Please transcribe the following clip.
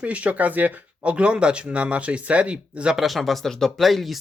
Mieliście okazję oglądać na naszej serii. Zapraszam Was też do playlist.